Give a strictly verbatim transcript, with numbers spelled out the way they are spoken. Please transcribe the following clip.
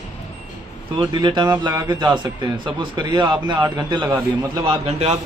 तो delay time आप लगा के जा सकते हैं। सपोज करिए आपने आठ घंटे लगा दिए, मतलब आठ घंटे आप।